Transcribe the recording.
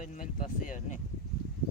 મારી પાસે નહીં.